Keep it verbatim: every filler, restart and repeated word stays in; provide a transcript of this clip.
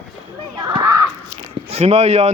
Simay ya.